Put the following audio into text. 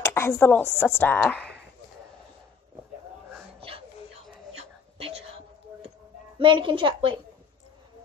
His little sister. Mannequin chat. Wait.